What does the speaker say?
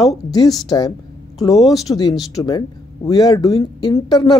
Now this time close to the instrument we are doing internal